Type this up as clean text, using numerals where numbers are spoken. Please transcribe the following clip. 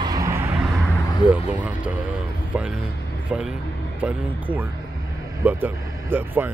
Yeah, they'll have to fight it in court about that fire.